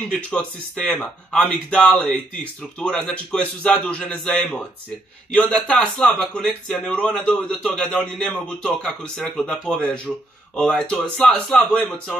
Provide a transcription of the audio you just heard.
Limbičkog sistema, amigdale i tih struktura, znači koje su zadužene za emocije. I onda ta slaba konekcija neurona dovodi do toga da oni ne mogu to, kako bi se reklo, da povežu, to slabo emocionalno.